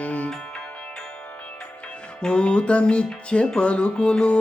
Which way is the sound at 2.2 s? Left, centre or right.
Left.